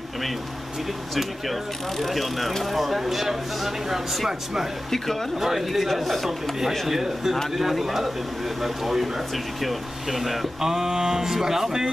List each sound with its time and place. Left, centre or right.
1.1 s speech: centre
5.4 s speech: centre
6.9 s speech: centre
10.6 s speech: centre